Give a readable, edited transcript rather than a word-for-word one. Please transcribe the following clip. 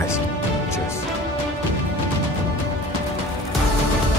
Tschüss.